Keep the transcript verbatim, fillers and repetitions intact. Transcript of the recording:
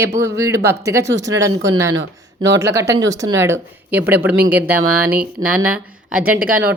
రేపు వీడు భక్తిగా చూస్తున్నాడు అనుకున్నాను, నోట్ల కట్టని చూస్తున్నాడు, ఎప్పుడెప్పుడు మింగేద్దామా అని. నాన్న అర్జెంటుగా నోట్.